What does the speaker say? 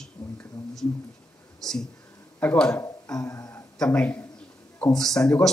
Ou em cada um dos núcleos. Sim. Agora, também confessando, eu gosto